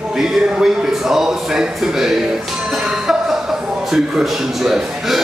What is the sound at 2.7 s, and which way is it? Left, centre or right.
Music, centre.